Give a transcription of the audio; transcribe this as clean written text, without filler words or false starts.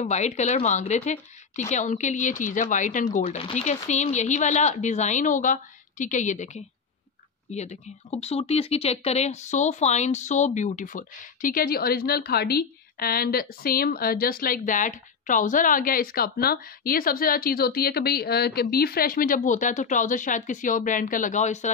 White colour मांग रहे थे, ठीक है, उनके लिए चीज़ है white and golden, ठीक है। सेम यही वाला डिज़ाइन होगा, ठीक है। ये देखें, ये देखें खूबसूरती इसकी चेक करें, so fine so beautiful, ठीक है जी। Original khadi and same just like that trouser आ गया इसका अपना। ये सबसे ज़्यादा चीज़ होती है कि भाई बी फ्रेश में जब होता है तो ट्राउज़र शायद किसी और ब्रांड का लगाओ, इस तरह।